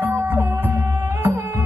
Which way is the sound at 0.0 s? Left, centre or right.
Right.